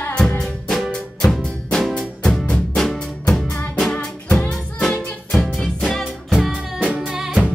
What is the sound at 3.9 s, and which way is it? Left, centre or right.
Music, left.